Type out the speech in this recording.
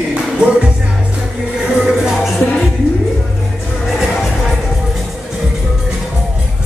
Word is out, you heard about.